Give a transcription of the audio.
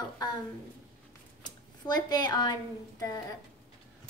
Flip it on the